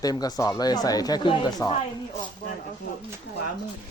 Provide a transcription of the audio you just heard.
เต็มกระสอบเลยใส่แค่ครึ่งกระสอบ ใช่นี่ออกบ่เอาสอบนี่ใส่ ขวามือ